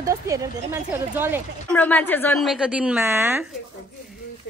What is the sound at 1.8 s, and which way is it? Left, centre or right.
A woman's voice, centre.